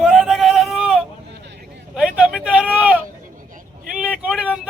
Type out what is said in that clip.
ಹೋರಾಟಗಾರರು, ರೈತ ಮಿತ್ರರು, ಇಲ್ಲಿ ಕೂಡಿದಂತ.